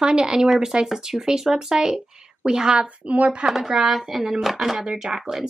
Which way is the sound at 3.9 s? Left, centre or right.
Centre.